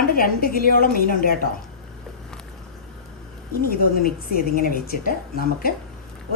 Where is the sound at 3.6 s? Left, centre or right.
Left.